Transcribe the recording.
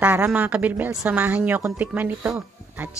Tara mga kabilbel, samahan niyo akong tikman ito. At